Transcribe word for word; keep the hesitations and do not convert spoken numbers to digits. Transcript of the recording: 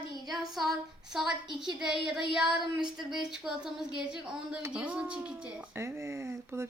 Diyeceğim saat saat ikide ya da yarın mister Beast çikolatamız gelecek. Onun da videosunu Aa, çekeceğiz. Evet, bu da.